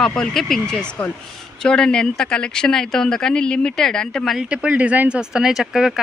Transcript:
Shop వాళ్ళకే ping చేసుకోవాలి. చూడండి ఎంత కలెక్షన్ అయితే ఉందో, కానీ లిమిటెడ్, అంటే మల్టిపుల్ డిజైన్స్ వస్తున్నాయి చక్కగా.